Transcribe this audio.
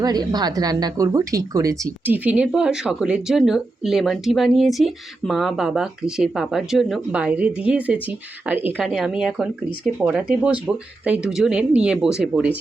এবারে ভাত রান্না করব ঠিক করেছি। টিফিনের পর সকলের জন্য লেমন টি বানিয়েছি। মা, বাবা, ক্রিসের পাপার জন্য বাইরে দিয়ে এসেছি। আর এখানে আমি এখন ক্রিসকে পড়াতে বসবো, তাই দুজনের নিয়ে বসে পড়েছি।